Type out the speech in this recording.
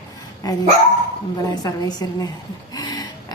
നമ്മളെ സർവേശ്വരന്.